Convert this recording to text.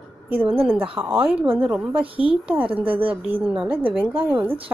இது வந்து இந்த ஆயில் வந்து ரொம்ப ஹீட்டாக இருந்தது அப்படின்னால இந்த வெங்காயம் வந்து